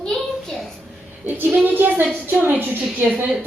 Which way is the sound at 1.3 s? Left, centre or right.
Right.